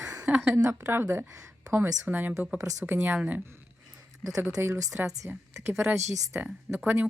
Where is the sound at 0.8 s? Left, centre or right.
Right.